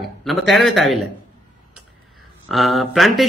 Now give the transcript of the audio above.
நம்ம தேடவே தேவையில்லை. பிளான்டேஷன்.